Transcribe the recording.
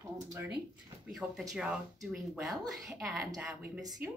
Home learning. We hope that you're all doing well, and we miss you.